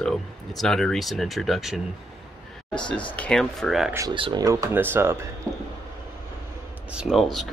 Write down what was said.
So it's not a recent introduction. This is camphor actually, so when you open this up, it smells